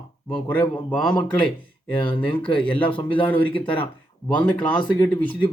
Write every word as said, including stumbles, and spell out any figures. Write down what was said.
കുറേ വാ മക്കളെ, നിങ്ങൾക്ക് എല്ലാ സംവിധാനവും ഒരുക്കി തരാം, വന്ന് ക്ലാസ് കേട്ട് വിശുദ്ധി.